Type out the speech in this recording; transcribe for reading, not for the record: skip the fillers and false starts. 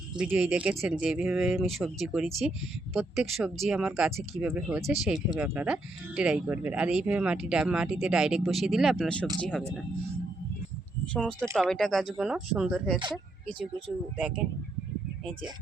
ভিডিওই দেখেছেন যে এইভাবে আমি সবজি করেছি, প্রত্যেক সবজি আমার গাছে কীভাবে হয়েছে সেইভাবে আপনারা ট্রাই করবেন। আর এইভাবে মাটিতে ডাইরেক্ট বসিয়ে দিলে আপনার সবজি হবে না। সমস্ত টমেটো গাছগুলো সুন্দর হয়েছে, কিছু কিছু দেখেন এই যে।